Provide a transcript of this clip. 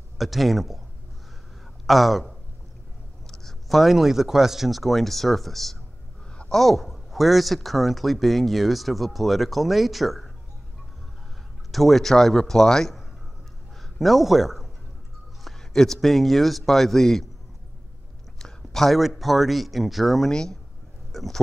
Attainable. Finally, the question's going to surface. Oh, where is it currently being used of a political nature? To which I reply, nowhere. It's being used by the Pirate Party in Germany.